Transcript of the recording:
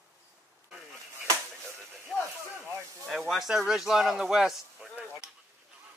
Hey, watch that ridge line on the west.